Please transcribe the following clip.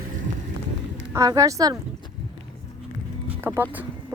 Arkadaşlar, kapat.